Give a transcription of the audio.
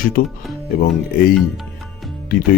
এবং এইটি।